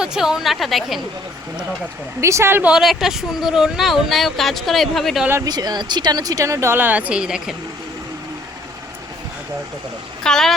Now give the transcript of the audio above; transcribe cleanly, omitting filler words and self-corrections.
হচ্ছে ওড়নাটা দেখেন, বিশাল বড় একটা সুন্দর ওড়না, ওড়নায়ও কাজ করা, এভাবে ডলার ছিটানো ছিটানো ডলার আছে। এই দেখেন কালার।